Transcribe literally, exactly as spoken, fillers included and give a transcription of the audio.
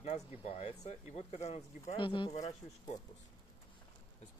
Она сгибается, и вот когда она сгибается, Мгм. Поворачиваешь корпус. То есть